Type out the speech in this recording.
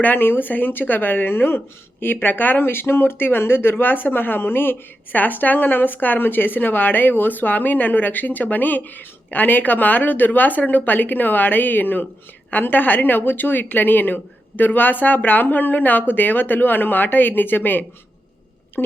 నీవు సహించగలవలెను. ఈ ప్రకారం విష్ణుమూర్తి వందు దుర్వాస మహాముని సాష్టాంగ నమస్కారము చేసిన వాడై, ఓ స్వామి, నన్ను రక్షించమని అనేక మార్లు దుర్వాసుడు పలికిన వాడయ్యను. అంత హరి నవ్వుచూ ఇట్లనియను: దుర్వాస, బ్రాహ్మణులు నాకు దేవతలు అను మాట నిజమే.